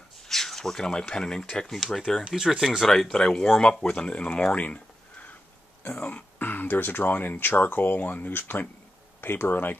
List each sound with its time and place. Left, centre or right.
0.3 s speech: centre
2.3 s speech: centre
2.9 s speech: centre; by 9.8 s left